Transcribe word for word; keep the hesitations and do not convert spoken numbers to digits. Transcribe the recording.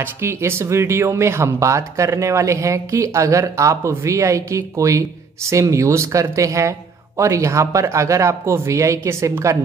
आज की इस वीडियो में हम बात करने वाले हैं कि अगर आप वी आई की कोई सिम यूज़ करते हैं और यहाँ पर अगर आपको वी आई के सिम का।